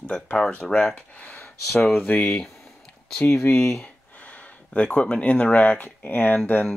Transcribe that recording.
That powers the rack. So the TV, the equipment in the rack, and then